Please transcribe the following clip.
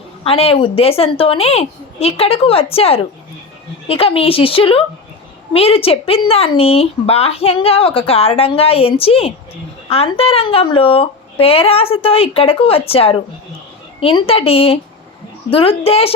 అనే ఉద్దేశంతోనే ఇక్కడకు వచ్చారు. ఇక మీ శిష్యులు మీరు చెప్పిన దాన్ని బాహ్యంగా ఒక కారణంగా ఎంచి అంతరంగంలో పేరాశతో ఇక్కడకు వచ్చారు. ఇంతటి దురుద్దేశ.